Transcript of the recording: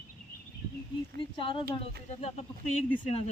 ही इथली चारच झाडं होती, त्याच्यातले आता फक्त एक दिसेना.